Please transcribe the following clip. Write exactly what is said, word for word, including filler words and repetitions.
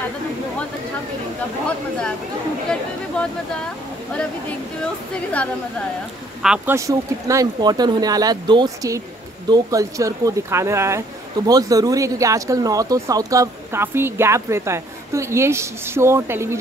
था तो बहुत अच्छा फीलिंग था, बहुत मज़ा आया मुझे शूट करते हुए भी बहुत मज़ा आया और अभी देखते हुए उससे भी ज़्यादा मज़ा आया। आपका शो कितना इम्पोर्टेंट होने वाला है, दो स्टेट दो कल्चर को दिखाने वाला है, तो बहुत ज़रूरी है क्योंकि आजकल नॉर्थ और साउथ का काफ़ी गैप रहता है, तो ये शो टेलीविजन।